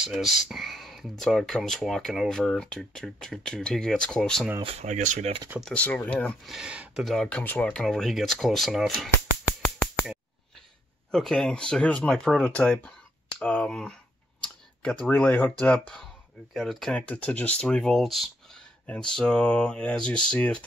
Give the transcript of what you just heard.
As the dog comes walking over, toot, toot, toot, toot, he gets close enough. I guess we'd have to put this over here. The dog comes walking over, he gets close enough. Okay, so here's my prototype. Got the relay hooked up, got it connected to just 3 volts. And so as you see, if